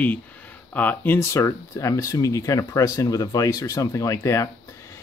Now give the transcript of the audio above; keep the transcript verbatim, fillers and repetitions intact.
Uh, insert. I'm assuming you kind of press in with a vise or something like that.